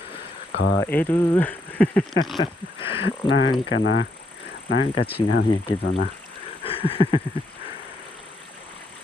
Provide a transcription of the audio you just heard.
カエル。なんかな、なんか違うんやけどな。